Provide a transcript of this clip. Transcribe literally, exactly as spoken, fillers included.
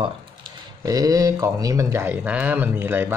เอ๊ะกล่องนี้มันใหญ่นะมันมีอะไรบ้าง